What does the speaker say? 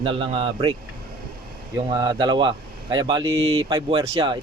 Ng brake. Yung dalawa. Kaya bali 5 wire siya.